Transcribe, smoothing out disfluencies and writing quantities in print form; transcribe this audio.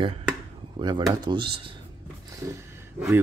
Whatever that was. We